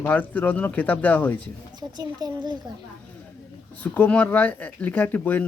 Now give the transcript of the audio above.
ভারতরত্ন খেতাব দেওয়া হয়েছে? সচিন তেন্ডুলকর। সুকুমার রায় লেখা একটি বইয়ের।